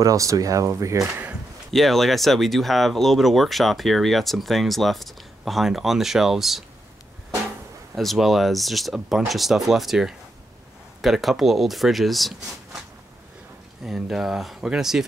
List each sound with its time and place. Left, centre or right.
0.0 s speech: right
1.7 s speech: centre
7.9 s speech: centre
13.8 s speech: centre